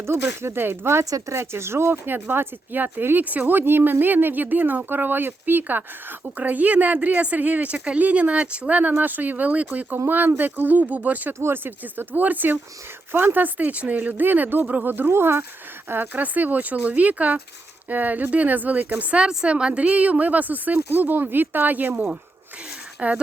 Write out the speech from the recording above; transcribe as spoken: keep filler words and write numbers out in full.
Добрих людей, двадцять третє жовтня, двадцять п'ятий рік. Сьогодні іменини в єдиного короваю піка України Андрія Сергійовича Калініна, члена нашої великої команди клубу борщотворців тістотворців, фантастичної людини, доброго друга, е, красивого чоловіка, е, людини з великим серцем. Андрію, ми вас усім клубом вітаємо. Е,